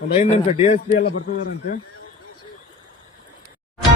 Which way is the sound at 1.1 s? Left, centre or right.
Left.